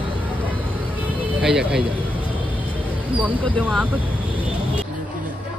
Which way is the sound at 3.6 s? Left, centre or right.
Centre.